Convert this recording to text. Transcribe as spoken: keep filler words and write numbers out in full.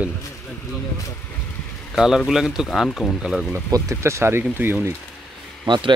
Green আর purple. কালারগুলো কিন্তু uncommon কালারগুলো, প্রত্যেকটা শাড়ি কিন্তু ইউনিক। মাত্র।